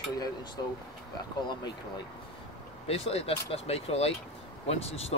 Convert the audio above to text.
Show you how to install what I call a microlight. Basically, this microlight, once installed.